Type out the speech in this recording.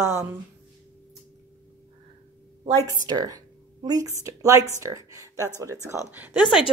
Leicester, that's what it's called. This I